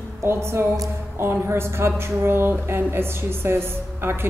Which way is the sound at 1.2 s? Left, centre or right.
Right.